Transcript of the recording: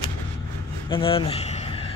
And then